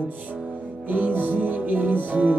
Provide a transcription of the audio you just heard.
Easy, easy.